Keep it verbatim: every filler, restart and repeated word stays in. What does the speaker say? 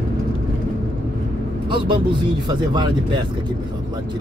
Olha os bambuzinhos de fazer vara de pesca aqui, pessoal, do lado direito.